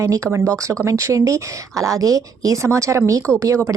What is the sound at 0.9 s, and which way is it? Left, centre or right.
Speech, right.